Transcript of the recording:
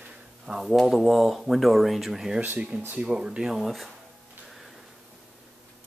Wall-to-wall window arrangement here so you can see what we're dealing with.